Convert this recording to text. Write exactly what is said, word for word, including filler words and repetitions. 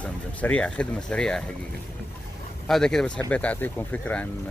زمزم، سريعة، خدمة سريعة حقيقة. هذا كده بس حبيت أعطيكم فكرة عن.